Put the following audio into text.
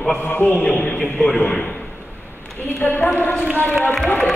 Восполнил тенториум. И когда мы начинали работать,